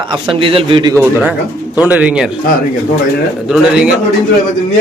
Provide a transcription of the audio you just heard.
আফসান grizzle beauty কবুতর, হ্যাঁ, তোমরা রিং এর। হ্যাঁ, রিং এর, দুটোই। দুটোই ring এর। ডিম।